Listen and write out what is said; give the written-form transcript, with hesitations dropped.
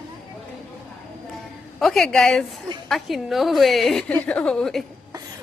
Okay guys, aki no way. No way.